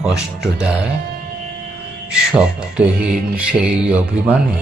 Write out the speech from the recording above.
কষ্ট দেয়, শব্দহীন সেই অভিমানে।